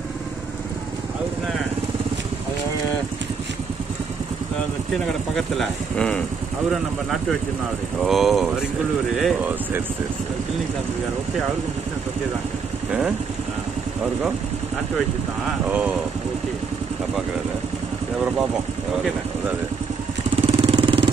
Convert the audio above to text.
அவருண்ணே அவங்க அந்த சீன கடை பக்கத்தில். அவரும் நம்ம நாட்டு வச்சிருந்தோம் அவரு. ஓ, அவர் இங்குள்ளூர். ஓ, சரி சரி சரி. கிளினிக் திறந்துருக்காரு. ஓகே, அவருக்கும் பிஸ்னஸ் ஓகே தாங்க. அவருக்கும் நாட்டு வச்சு தான். ஓ, ஓகே. நான் பார்க்குறேன். சரி, அப்புறம் பார்ப்போம். ஓகேண்ணே. அதாவது.